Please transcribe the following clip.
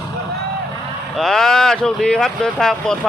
โชคดีครับเดินทางปลอดภัย